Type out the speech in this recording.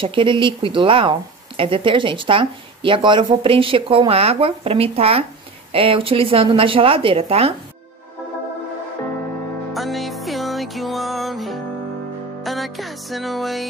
Aquele líquido lá, ó, é detergente, tá? E agora eu vou preencher com água pra mim tá utilizando na geladeira, tá? I know you feel like you want me, and I guess in a way.